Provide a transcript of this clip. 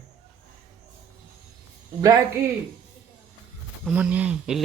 Blackie ಅಮ್ಮನ್ಯ ಇಲ್ಲಿ.